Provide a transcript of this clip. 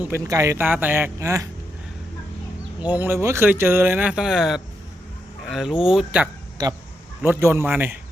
เป็นไก่ตาแตกนะ งงเลยไม่เคยเจอเลยนะตั้งแต่ รู้จักกับรถยนต์มาเนี่ย